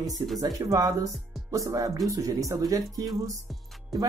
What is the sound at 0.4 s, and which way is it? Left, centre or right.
Speech, right.